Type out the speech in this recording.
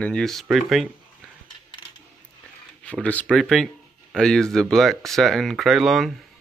And use spray paint. For the spray paint, I use the black satin Krylon.